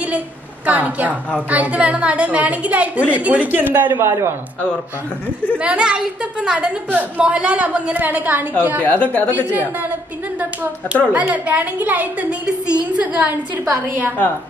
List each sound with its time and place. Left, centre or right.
0.7 s a woman's voice: centre
4.0 s speech: right
5.6 s a woman's voice: centre
8.8 s a woman's voice: centre
10.4 s a woman's voice: right